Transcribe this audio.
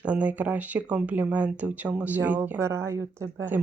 За найкращі компліменти у цьому світі. Я обираю тебе. Ти.